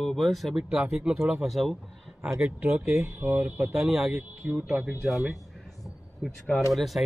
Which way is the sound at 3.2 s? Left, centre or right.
Right.